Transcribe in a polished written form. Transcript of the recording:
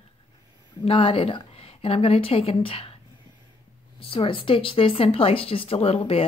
Knotted, and I'm going to take and sort of stitch this in place just a little bit.